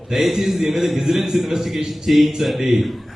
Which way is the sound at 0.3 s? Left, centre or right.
Centre.